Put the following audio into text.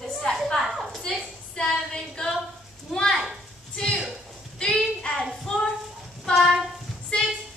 Step 5, 6, 7, go. 1, 2, 3, and 4, 5, 6.